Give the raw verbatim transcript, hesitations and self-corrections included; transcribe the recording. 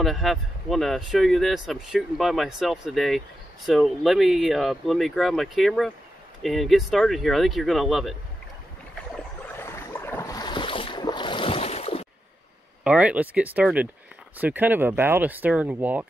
Wanna have wanna show you this. I'm shooting by myself today, so let me uh, let me grab my camera and get started here. I think you're gonna love it. All right, let's get started. So kind of about a stern walk.